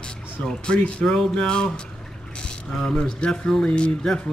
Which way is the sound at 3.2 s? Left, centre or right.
Left.